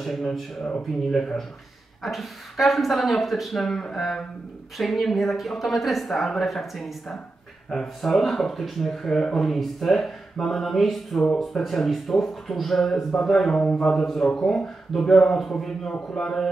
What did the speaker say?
Sięgnąć opinii lekarza. A czy w każdym salonie optycznym przyjmie mnie taki optometrysta albo refrakcjonista? W salonach optycznych Orlińscy mamy na miejscu specjalistów, którzy zbadają wadę wzroku, dobiorą odpowiednio okulary.